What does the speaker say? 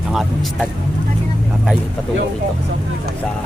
Ang ating stag. At tayo patungo rito sa